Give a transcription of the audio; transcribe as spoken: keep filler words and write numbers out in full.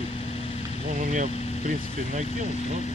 Он у меня, в принципе, накинут, но.